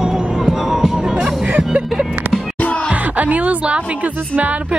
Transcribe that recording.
Anila's laughing because this man